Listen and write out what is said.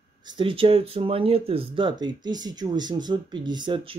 Встречаются монеты с датой 1854.